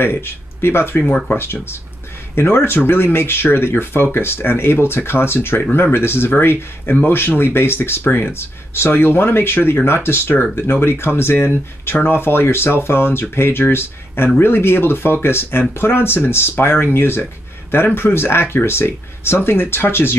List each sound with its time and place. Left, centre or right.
0.0 s speech: left
1.0 s speech: centre
1.3 s speech: left